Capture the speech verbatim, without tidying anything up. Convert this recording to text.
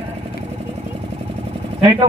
Side.